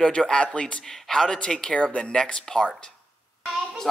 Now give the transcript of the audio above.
Dojo athletes how to take care of the next part. So